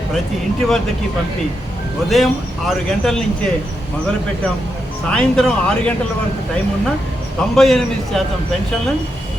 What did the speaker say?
ప్రతి ఇంటి వద్దకి పంపి ఉదయం 6 గంటల నుంచే మొదలుపెట్టాం. సాయంత్రం 6 గంటల వరకు టైం ఉన్న 98% పెన్షన్లను.